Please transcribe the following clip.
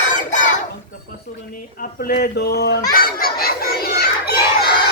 पंख पसरुनी आपले दोन.